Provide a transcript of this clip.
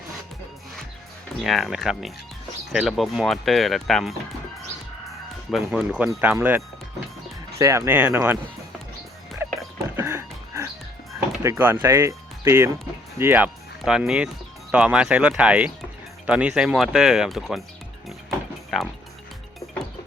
ยากนะครับนี่ ใช้ระบบมอเตอร์แล้วตำ เบิ่งหุ่นคนตำเลิศ แซ่บแน่นอน แต่ก่อนใช้ตีนเหยียบ ตอนนี้ต่อมาใช้รถไถ ตอนนี้ใช้มอเตอร์ครับทุกคน นี่ ตำ